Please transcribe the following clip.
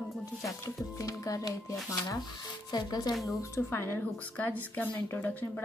जो चैप्टर 15 कर रहे थे हमारा circles and loops to final hooks का, जिसके हमने इंट्रोडक्शन पढ़ा।